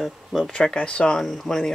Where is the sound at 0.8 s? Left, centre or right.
Centre.